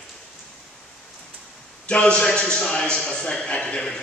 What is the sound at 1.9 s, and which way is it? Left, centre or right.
A man's voice, left.